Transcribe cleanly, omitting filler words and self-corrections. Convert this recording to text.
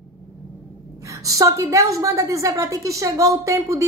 Só que Deus manda dizer para ti que chegou o tempo de